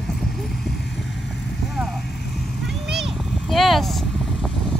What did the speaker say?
Yes.